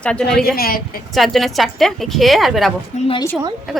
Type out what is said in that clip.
চারজনের এই যে চারজনের চারটে, এই খেয়ে আর বেরাবো।